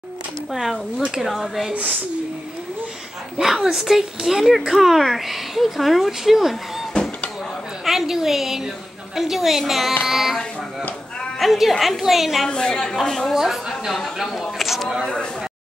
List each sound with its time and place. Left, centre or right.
0.5 s speech: centre
3.4 s speech: centre
7.8 s speech: centre
12.4 s a woman's voice: centre
13.3 s speech: centre